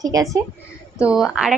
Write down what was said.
ঠিক আছে? তো আর।